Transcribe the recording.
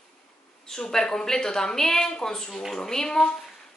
Súper completo también, con su lo mismo.